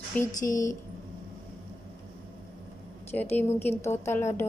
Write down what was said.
biji. Jadi mungkin total ada.